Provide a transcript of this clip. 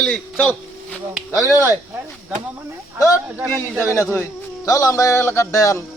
চল, যাবি না নাই? কি যাবি না তুই? চল, আমরা এই এলাকার দেন।